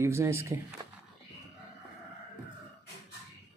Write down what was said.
Leaves हैं इसके।